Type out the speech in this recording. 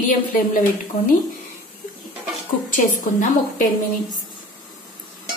Medium ఫ్లేమ్లో పెట్టుకొని cook చేసుకుందాం ఒక 10 మినిట్స్.